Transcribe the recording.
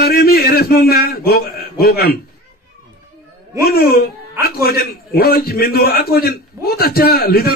Army arrest momna gokam. Ngunu Ako Ojen, ngo mindo Ako Ojen bahut acha leader.